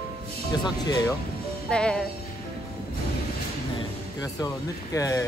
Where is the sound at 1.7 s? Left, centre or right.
Centre.